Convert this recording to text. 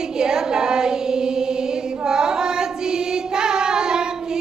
गेलाई।